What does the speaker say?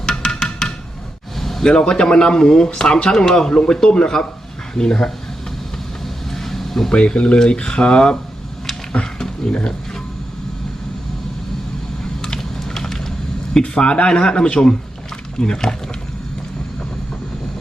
แล้วเราก็จะมานำหมูสามชั้นของเราลงไปต้มนะครับ นี่นะฮะ ลงไปกันเลยครับ นี่นะฮะ ปิดฝาได้นะฮะท่านผู้ชม นี่นะครับ